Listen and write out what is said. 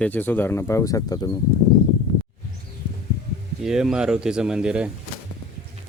त्याची सुधारणा पाहू शकता तुम्ही. हे मारुतीचं मंदिर आहे.